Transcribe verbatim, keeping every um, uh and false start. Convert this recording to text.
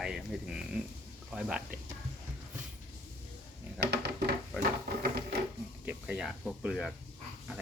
ไม่ถึงร้อยบาทเด็ก นี่ครับ ก็ เก็บขยะพวกเปลือกอะไร